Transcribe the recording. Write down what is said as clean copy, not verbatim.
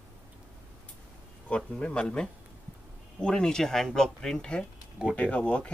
Cotton में, मल में, पूरे नीचे hand block print है, गोटे का वर्क।